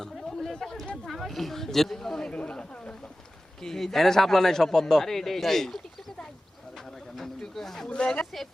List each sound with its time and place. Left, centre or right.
0.0 s chatter: centre
1.0 s a man's voice: centre
2.3 s a sound: left
3.6 s a man's voice: centre
6.7 s a sound: centre
7.9 s speech: left